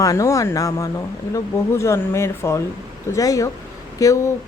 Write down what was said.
মানো আর না মানো, এগুলো বহু জন্মের ফল। তো যাই হোক, কেউ।